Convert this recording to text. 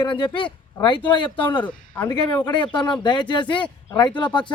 అని చెప్పి రైతులు చెప్తా ఉన్నారు. అందుకే మేము ఒకటే చెప్తా ఉన్నాం, దయచేసి రైతుల పక్ష.